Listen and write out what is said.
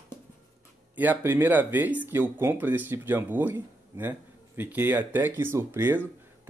É a primeira vez que eu compro esse tipo de hambúrguer, né? Fiquei até que surpreso.